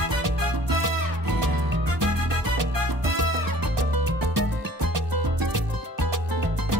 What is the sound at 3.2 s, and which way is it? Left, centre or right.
Music, right.